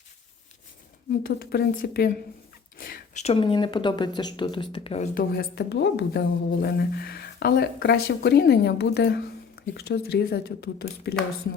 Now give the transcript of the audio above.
Ну, тут, в принципі, що мені не подобається, що тут ось таке ось довге стебло буде оголене, але краще вкорінення буде, якщо зрізати отут ось біля основи.